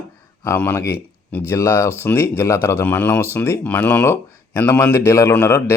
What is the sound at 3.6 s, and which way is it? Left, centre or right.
Speech, left.